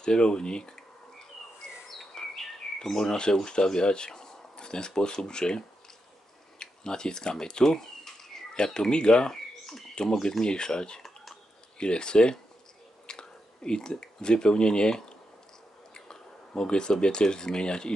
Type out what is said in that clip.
Sterownik to można sobie ustawiać w ten sposób, że naciskamy tu. Jak to miga, to mogę zmniejszać ile chcę i wypełnienie mogę sobie też zmieniać.